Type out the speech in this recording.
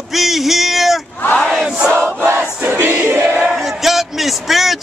Be here. I am so blessed to be here. You got me spiritually.